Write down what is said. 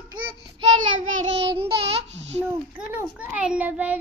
എലവരന്റെ നോക്ക് നോക്ക്.